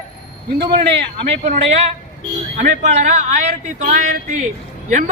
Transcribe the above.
இந்து முன்னணி அமைப்பினுடைய அமைப்பாளராக 1980.